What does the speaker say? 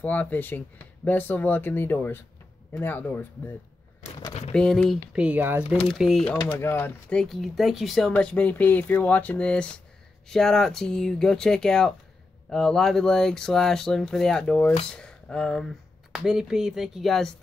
Fly fishing. Best of luck in the outdoors. Benny P, guys. Benny P. Oh my God. Thank you so much, Benny P. If you're watching this, shout out to you. Go check out Lively Leg slash Living for the Outdoors. Benny P, thank you guys.